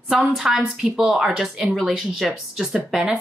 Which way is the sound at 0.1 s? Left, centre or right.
Centre.